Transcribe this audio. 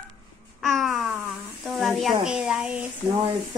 Ah, todavía queda eso. No, esta.